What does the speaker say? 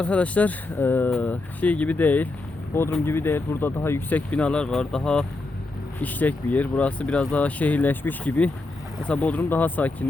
Arkadaşlar şey gibi değil. Bodrum gibi değil. Burada daha yüksek binalar var. Daha işlek bir yer. Burası biraz daha şehirleşmiş gibi. Mesela Bodrum daha sakin.